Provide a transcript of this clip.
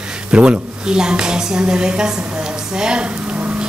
Pero bueno. ¿Y la ampliación de becas se puede hacer?